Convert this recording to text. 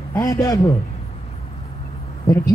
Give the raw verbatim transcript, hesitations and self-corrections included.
and ever. And if you